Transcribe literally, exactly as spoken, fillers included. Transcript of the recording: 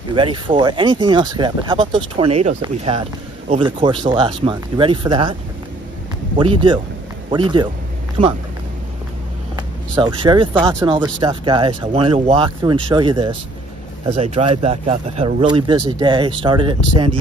You ready for anything else that could happen? How about those tornadoes that we've had over the course of the last month? You ready for that? What do you do? What do you do? Come on. So share your thoughts on all this stuff, guys. I wanted to walk through and show you this as I drive back up. I've had a really busy day. Started it in San Diego.